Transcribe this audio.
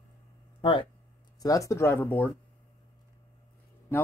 All right, so that's the driver board. Now